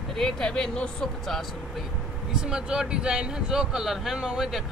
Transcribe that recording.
Rate है वे 950 रुपये। इसमें जो डिजाइन है, जो कलर है, मैं वो दिखा।